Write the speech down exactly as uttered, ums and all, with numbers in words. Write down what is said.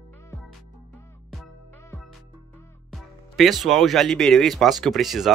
Pessoal, já liberei o espaço que eu precisava.